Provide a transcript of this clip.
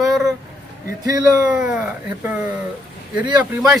तर येथील area premise.